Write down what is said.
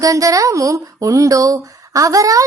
முகந்தரமும் உண்டோ? அவரால்.